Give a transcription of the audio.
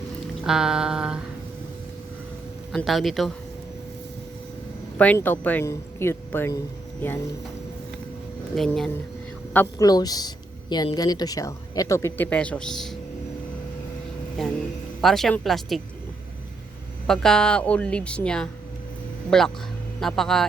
Ang tawag dito? Fern to fern. Cute fern. Yan. Ganyan. Up close. Yan, ganito siya. Oh. Ito, 50 pesos. Yan. Para siyang plastic. Pagka old leaves niya, black. Napaka